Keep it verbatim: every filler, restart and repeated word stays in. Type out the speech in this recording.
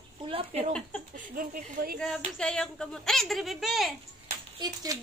Pula pero kusgan kay ko ba? Grabe kayo ang kamot. Ay, diri bebe. It's your